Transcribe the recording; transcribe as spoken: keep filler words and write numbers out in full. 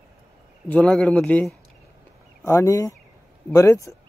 जुनागडमधली आणि बरेच.